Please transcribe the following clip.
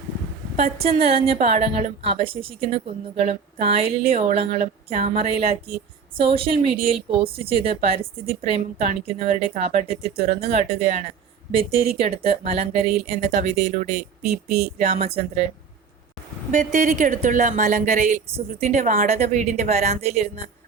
പച്ച നിറഞ്ഞ പാടങ്ങളും അവശേഷിക്കുന്ന കുന്നുകളും കായലിലെ ഓളങ്ങളും ക്യാമറയിലാക്കി സോഷ്യൽ മീഡിയയിൽ പോസ്റ്റ് ചെയ്ത് പരിസ്ഥിതി പ്രേമം കാണിക്കുന്നവരുടെ കാപട്യത്തെ തുറന്നുകാട്ടുകയാണ് ബത്തേരിക്കടുത്ത് മലങ്കരയിൽ എന്ന കവിതയിലൂടെ പി. രാമചന്ദ്രൻ. ബത്തേരിക്കടുത്തുള്ള മലങ്കരയിൽ സുഹൃത്തിന്റെ വാടക വീടിന്റെ വരാന്തയിലിരുന്ന്.